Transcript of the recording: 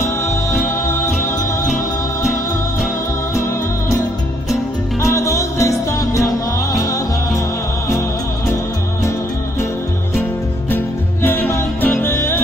¿A dónde está mi amada? Levántate.